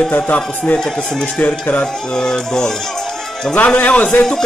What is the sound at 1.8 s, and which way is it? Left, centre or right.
Speech, centre.